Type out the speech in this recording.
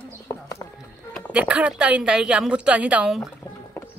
내 카라 따윈 나에게 아무것도 아니다.